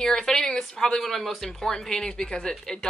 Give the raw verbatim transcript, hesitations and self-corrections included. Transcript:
Here. If anything, this is probably one of my most important paintings because it, it does.